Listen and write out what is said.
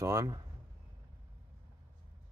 Time.